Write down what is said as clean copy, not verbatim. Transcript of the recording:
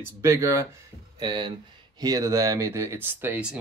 It's bigger, and here the diameter, it stays in.